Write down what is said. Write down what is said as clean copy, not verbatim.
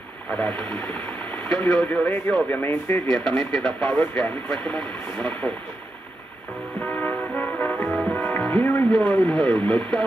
Ad altri. Johnny Radio Radio, ovviamente, direttamente da Power Jam in questo momento. Buon ascolto. Here in your own home, the sound.